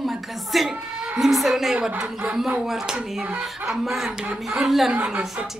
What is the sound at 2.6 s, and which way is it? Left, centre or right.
Speech, centre.